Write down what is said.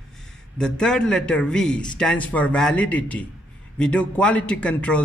The third letter V stands for validity. We do quality control.